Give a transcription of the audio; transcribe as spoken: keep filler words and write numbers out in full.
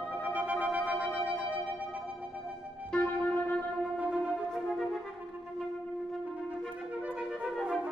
(no speech)